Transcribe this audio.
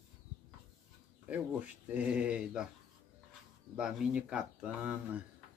Eu gostei da mini katana.